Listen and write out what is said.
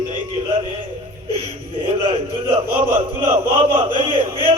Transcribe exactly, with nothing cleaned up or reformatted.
नाही गेला रे, मेलाय तुझा बाबा. तुला बाबा नाहीये, मेला.